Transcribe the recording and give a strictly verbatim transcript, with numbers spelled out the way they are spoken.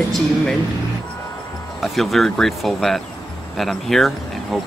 Achievement. I feel very grateful that, that I'm here and hope.